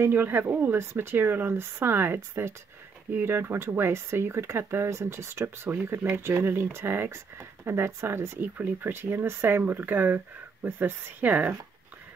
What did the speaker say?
Then you'll have all this material on the sides that you don't want to waste, so you could cut those into strips, or you could make journaling tags, and that side is equally pretty. And the same would go with this here.